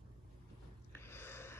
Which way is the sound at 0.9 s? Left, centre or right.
Centre.